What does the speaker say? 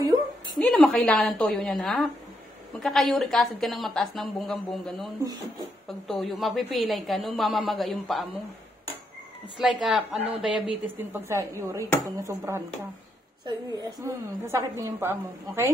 Hindi naman kailangan ng toyo niya na. Magkaka-uric acid ka ng mataas ng bonggang-bongga nun. Pag toyo, mapipilay ka nun, mamamaga yung paa mo. It's like, ano, diabetes din pag sa uric, pag nasobrahan ka. Sa US. Sasakit din yung paa mo. Okay?